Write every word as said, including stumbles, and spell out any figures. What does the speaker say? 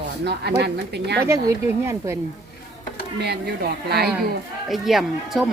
เนาะอันนั้นมันเป็นย่าม บ่จะอืดอยู่เฮียนเพิ่น แมนอยู่ดอกหลายอยู่ ไปเยี่ยมชม